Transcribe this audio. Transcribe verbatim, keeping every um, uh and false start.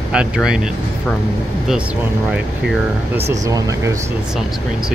I drain it from this one right here. This is the one that goes to the sump screen. So